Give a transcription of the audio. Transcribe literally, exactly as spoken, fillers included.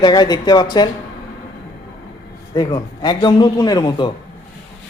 দেখায়, দেখতে পাচ্ছেন, দেখুন, একদম নতুনের মতো।